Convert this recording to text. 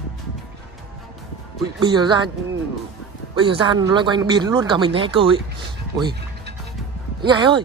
Ui, bây giờ ra loanh quanh biến luôn cả mình thành hacker ấy. Ui. Nhảy ơi.